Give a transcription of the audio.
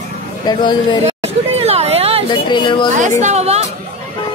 That was very. The trailer was very.